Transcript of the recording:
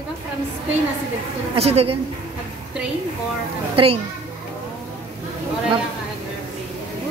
Diba from Spain na si Asidegen. Train or Train. Or airplane?